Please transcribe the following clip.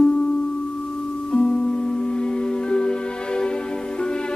(no speech)